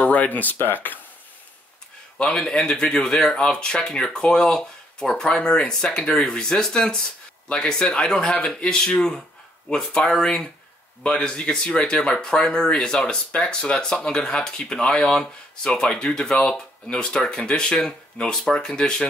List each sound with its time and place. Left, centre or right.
0.0 s speech: left
2.1 s speech: centre